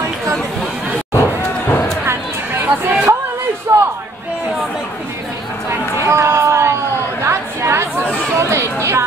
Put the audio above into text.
That's it. Come on, Alicia! Oh, that's a solid gift.